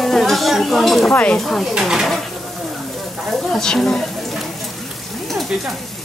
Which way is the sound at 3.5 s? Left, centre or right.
Centre.